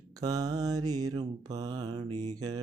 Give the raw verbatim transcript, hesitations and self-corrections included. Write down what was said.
കാരിരും പാണികൾ.